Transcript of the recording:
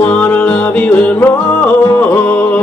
Wanna love you and more.